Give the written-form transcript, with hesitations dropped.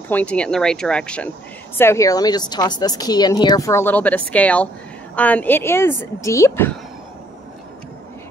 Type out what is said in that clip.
Pointing it in the right direction. So here, let me just toss this key in here for a little bit of scale. It is deep.